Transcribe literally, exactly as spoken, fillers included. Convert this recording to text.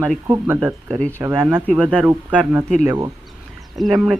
મારી ખૂબ મદદ કરી છે, હવે આનાથી વધારે ઉપકાર નથી લેવો. એટલે એમણે.